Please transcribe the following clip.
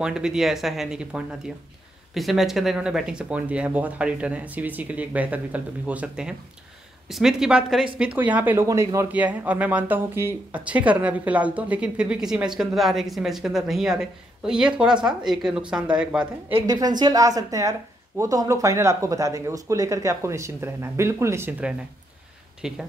Point भी दिया, ऐसा है नहीं कि पॉइंट ना दिया। पिछले मैच के अंदर इन्होंने बैटिंग से पॉइंट दिया है, बहुत हार्ड हिटर है, सीवीसी के लिए एक बेहतर विकल्प भी हो सकते हैं। स्मिथ की बात करें, स्मिथ को यहाँ पे लोगों ने इग्नोर किया है और मैं मानता हूँ कि अच्छे कर रहे हैं अभी फिलहाल तो, लेकिन फिर भी किसी मैच के अंदर आ रहे हैं, किसी मैच के अंदर नहीं आ रहे, तो ये थोड़ा सा एक नुकसानदायक बात है। एक डिफरेंशियल आ सकते हैं यार, वो तो हम लोग फाइनल आपको बता देंगे, उसको लेकर के आपको निश्चिंत रहना है, बिल्कुल निश्चिंत रहना है, ठीक है।